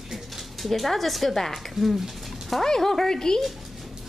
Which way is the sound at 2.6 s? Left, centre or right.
Centre.